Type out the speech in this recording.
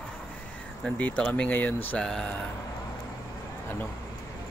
Nandito kami ngayon sa ano,